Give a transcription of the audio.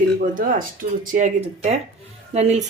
ತಿನ್ಬೋದು, ಅಷ್ಟು ರುಚಿಯಾಗಿರುತ್ತೆ. ನಾನಿಲ್ಲಿ.